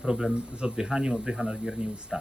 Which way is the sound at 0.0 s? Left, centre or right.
Centre.